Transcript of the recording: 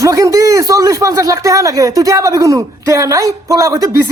কিন্তু 40-50 লাখ টাকা লাগে, তুই টাকা পাবি কোনো? টাকা নাই, পোলা কইতে।